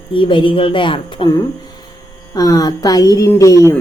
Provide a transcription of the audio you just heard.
ഈ വരികളുടെ അർത്ഥം തൈരിന്റെയും.